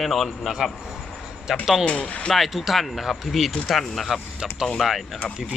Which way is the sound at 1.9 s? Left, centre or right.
Centre.